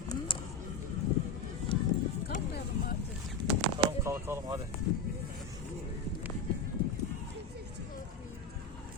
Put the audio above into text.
Kalkmayalım artık. Tamam, kalkalım hadi.